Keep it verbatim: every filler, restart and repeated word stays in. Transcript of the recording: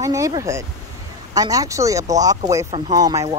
My neighborhood. I'm actually a block away from home. I walk.